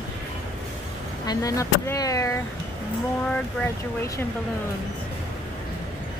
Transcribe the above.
And then up there, more graduation balloons.